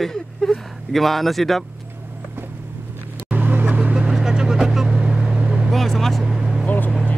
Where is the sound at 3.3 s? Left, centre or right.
Right.